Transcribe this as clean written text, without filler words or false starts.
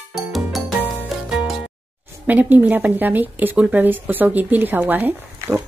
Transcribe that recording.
मैंने अपनी मीना पंजिका में स्कूल प्रवेश उत्सव गीत भी लिखा हुआ है, तो।